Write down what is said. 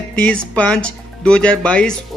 30/5/2022।